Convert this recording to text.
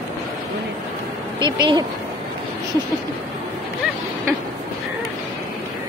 Pipit.